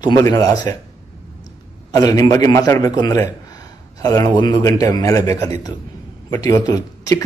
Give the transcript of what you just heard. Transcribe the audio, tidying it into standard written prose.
ತುಂಬ ದಿನದ ಆಸೆ. ಆದರೆ ನಿಮ್ಮ ಬಗ್ಗೆ ಮಾತಾಡಬೇಕು ಅಂದರೆ ಸಾಧಾರಣ 1 ಗಂಟೆ ಮೇಲೆ ಬೇಕಾದಿತ್ತು. ಬಟ್ ಇವತ್ತು ಚಿಕ್ಕ.